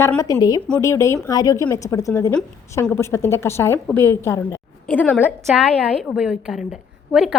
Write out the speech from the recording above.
ചർമ്മത്തിൻ്റെയും മുടിയുടെയും ആരോഗ്യം മെച്ചപ്പെടുത്തുന്നതിനും ശംഖുപുഷ്പത്തിൻ്റെ കഷായം ഉപയോഗിക്കാറുണ്ട്. ഇത് നമ്മൾ ചായയായി ഉപയോഗിക്കാറുണ്ട്. ഒരു